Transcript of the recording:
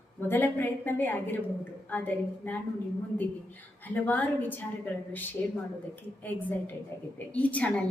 ಮೊದಲ ಪ್ರಯತ್ನವೇ ಆಗಿರಬಹುದು, ಆದರೆ ನಾನು ನಿಮ್ಮೊಂದಿಗೆ ಹಲವಾರು ವಿಚಾರಗಳನ್ನು ಶೇರ್ ಮಾಡೋದಕ್ಕೆ ಎಕ್ಸೈಟೆಡ್ ಆಗಿದ್ದೆ. ಈ ಚಾನಲ್.